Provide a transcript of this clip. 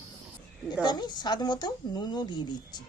এতে আমি স্বাদ মতো নুনও দিয়ে দিচ্ছি।